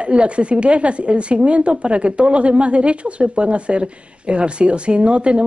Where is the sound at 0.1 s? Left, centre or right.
Right.